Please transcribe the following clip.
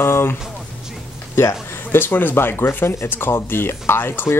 Yeah, this one is by Griffin. It's called the iKlear.